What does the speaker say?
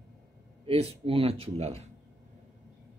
Es una chulada.